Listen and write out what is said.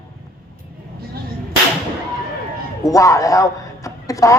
กูว่าแล้ว